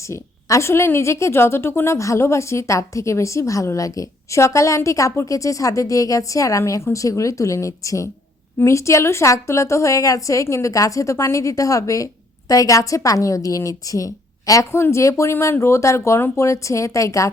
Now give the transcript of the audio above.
আসলে নিজেকে যতটুকু না ভালোবাসি তার থেকে বেশি ভালো লাগে। সকালে আন্টি কাপড় কেচে ছাদে দিয়ে গেছে আর আমি এখন সেগুলোই তুলে নিচ্ছি। মিষ্টি আলু শাক তোলা তো হয়ে গেছে, কিন্তু গাছে তো পানি দিতে হবে, তাই গাছে পানিও দিয়ে নিচ্ছি। এখন যে পরিমাণ রোদ আর গরম পড়েছে, তাই গাছ।